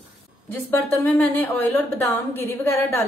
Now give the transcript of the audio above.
जिस बर्तन में मैंने ऑयल और बादाम गिरी वगैरह डाली।